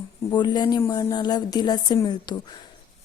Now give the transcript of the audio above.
बोलल्याने मनाला दिलासा मिळतो.